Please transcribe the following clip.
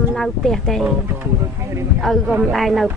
នៅផ្ទះទេឪក៏មិនដែលនៅ។